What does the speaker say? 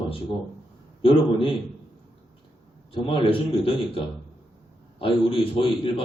마시고 여러분이 정말 예수님 믿으니까 아니 우리 소위 일반.